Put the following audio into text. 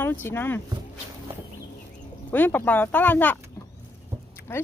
Lúc chỉ năm. Ui, bà bảo ta làm sao?